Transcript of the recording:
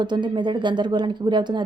అవుతుంది, మెదడు గందరగోళానికి గురి అవుతుంది.